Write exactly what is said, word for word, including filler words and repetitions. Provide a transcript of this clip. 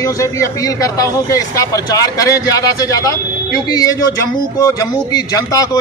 से भी अपील करता हूं कि इसका प्रचार करें ज़्यादा से ज़्यादा, क्योंकि ये जो जम्मू को, जम्मू की जनता को।